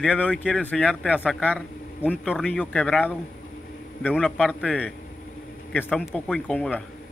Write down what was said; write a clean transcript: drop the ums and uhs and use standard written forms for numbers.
El día de hoy quiero enseñarte a sacar un tornillo quebrado de una parte que está un poco incómoda.